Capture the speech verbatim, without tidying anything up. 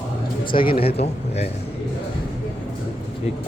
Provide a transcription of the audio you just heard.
좀 세긴 해도, 예.